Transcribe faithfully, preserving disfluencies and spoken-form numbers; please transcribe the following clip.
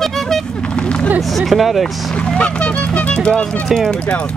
This is Kinetics, two thousand ten. Look out.